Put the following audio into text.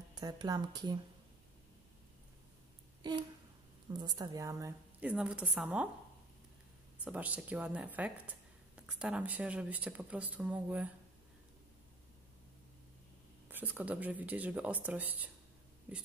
te plamki. I zostawiamy. I znowu to samo. Zobaczcie, jaki ładny efekt. Tak staram się, żebyście po prostu mogły wszystko dobrze widzieć, żeby ostrość gdzieś.